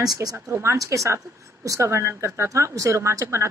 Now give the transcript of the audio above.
के साथ, रोमांच के साथ उसका वर्णन करता था, उसे रोमांचक बना।